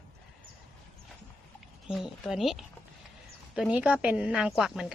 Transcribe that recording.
นี่ตัวนี้ ตัวนี้ก็เป็นนางกวักเหมือนกัน